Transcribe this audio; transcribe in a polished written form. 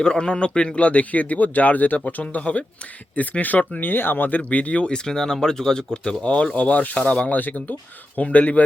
এবার অন্যান্য প্রিন্টগুলো দেখিয়ে দিব, যার যেটা পছন্দ হবে স্ক্রিনশট নিয়ে আমাদের ভিডিও স্ক্রিন দেওয়া নাম্বারে যোগাযোগ করতে হবে। অল ওভার সারা বাংলাদেশে কিন্তু হোম ডেলিভারি।